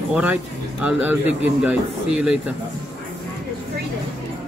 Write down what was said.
Alright, I'll dig in, guys. See you later.